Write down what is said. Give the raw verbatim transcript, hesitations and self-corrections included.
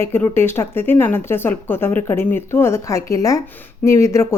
ಹಾಕಿರೋ ಟೇಸ್ಟ್ ಆಗ್ತೈತಿ. ನನ್ನ ಹತ್ರ ಸ್ವಲ್ಪ ಕೊತ್ತಂಬರಿ ಕಡಿಮೆ ಇತ್ತು, ಅದಕ್ಕೆ ಹಾಕಿಲ್ಲ. ನೀವು ಇದ್ರೆ.